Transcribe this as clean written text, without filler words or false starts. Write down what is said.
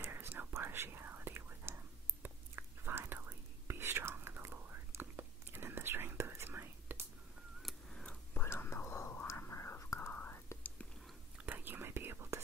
There is no partiality with him. Finally, be strong in the Lord, and in the strength of his might. Put on the whole armor of God, that you may be able to